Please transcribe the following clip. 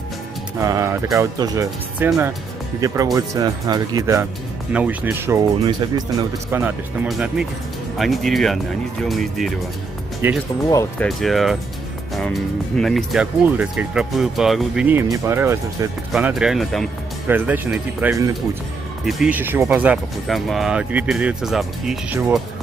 Такая вот тоже сцена, где проводятся какие-то научные шоу. Ну и, соответственно, вот экспонаты, что можно отметить, они деревянные, они сделаны из дерева. Я сейчас побывал, кстати, на месте акулы, так сказать, проплыл по глубине, и мне понравилось, что этот экспонат реально там твоя задача найти правильный путь. И ты ищешь его по запаху, там тебе передается запах, ты ищешь его.